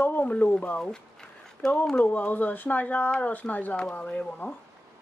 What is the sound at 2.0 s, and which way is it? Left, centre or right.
Speech, left.